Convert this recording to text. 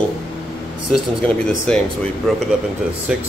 System's going to be the same, so we broke it up into 6